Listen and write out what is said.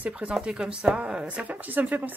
C'est présenté comme ça. Ça me fait penser